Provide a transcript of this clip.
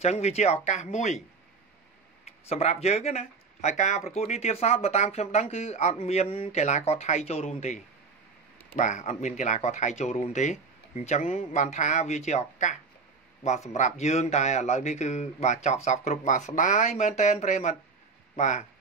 ចឹងវាជាឱកាសមួយសម្រាប់យើងណា។ ហើយការប្រកួតនេះទៀតសោតបើតាមខ្ញុំដឹងគឺអត់មានកីឡាករថៃចូលរួមទេ បាទអត់មានកីឡាករថៃចូលរួមទេ។ អញ្ចឹងបានថាវាជាឱកាសបាទសម្រាប់យើង តែឥឡូវនេះគឺបាទចប់សពគ្រប់ បាទស្ដាយមែនតែនប្រិមិត្តបាទ។